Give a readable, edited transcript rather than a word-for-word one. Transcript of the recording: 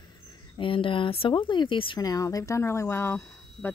And so we'll leave these for now. They've done really well, but